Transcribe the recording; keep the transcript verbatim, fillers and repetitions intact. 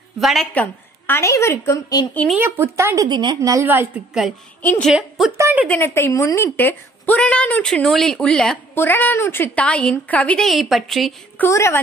வணக்கம் அனைவருக்கும் என் இனிய புத்தாண்டு தின நல்வாழ்த்துக்கள். இன்று புத்தாண்டு தினத்தை முன்னிட்டு புறநானூற்று நூலில் உள்ள புறநானூற்று தாயின் கவிதையை பற்றி கூற.